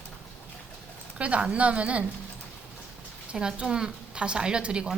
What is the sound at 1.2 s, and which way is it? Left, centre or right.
Speech, right.